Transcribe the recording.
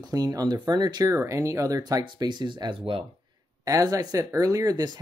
Clean under furniture or any other tight spaces as well. As I said earlier, this